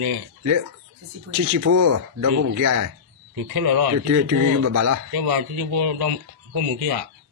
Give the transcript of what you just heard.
လၢ ဆံးဆံးဖိ ဒီဖိမိၢ်ခံဂၤ, တုၤခဲလၢာ်လီၤ, တုၤဘၣ်ဘၣ်လီၤ, တဲဘၣ်ဆံးဆံးဖိ ဒီဖိမိၢ်ခံဂၤ,